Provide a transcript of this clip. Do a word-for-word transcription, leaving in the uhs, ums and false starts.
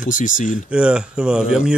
Pussy Scene. Ja, hör mal, wir haben hier